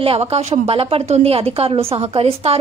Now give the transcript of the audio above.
అవకాశం బలపడుతుంది. అధికారులు సహకరిస్తారు.